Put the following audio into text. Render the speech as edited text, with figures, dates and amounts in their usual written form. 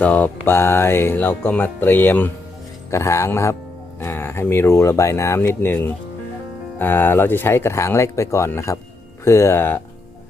ต่อไปเราก็มาเตรียม กระถางนะครับ ให้มีรูระบายน้ำนิดหนึ่ง เราจะใช้กระถางเล็กไปก่อนนะครับ เพื่อ